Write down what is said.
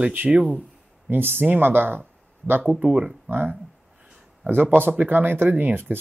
Seletivo em cima da cultura, né? Mas eu posso aplicar na entrelinhas, porque